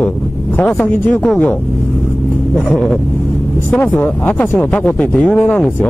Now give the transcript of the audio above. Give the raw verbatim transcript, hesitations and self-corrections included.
川崎重工業。知ってます？明石のタコって言って有名なんですよ。